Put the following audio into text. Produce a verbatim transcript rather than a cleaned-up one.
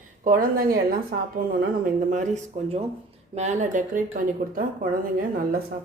குழந்தைங்க எல்லாம் சாப்பிட்ணுன்னா நம்ம இந்த மாதிரி கொஞ்சம் மேலே டெக்கரேட் பண்ணி கொடுத்தா குழந்தைங்க நல்லா சாப்பிடுவாங்க.